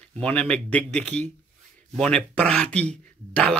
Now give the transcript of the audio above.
Moni e meki dekideki. Moni e prati, dala.